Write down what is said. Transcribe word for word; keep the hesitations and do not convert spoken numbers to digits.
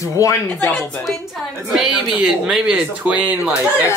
It's One double bed. like a twin times. Maybe maybe a twin like.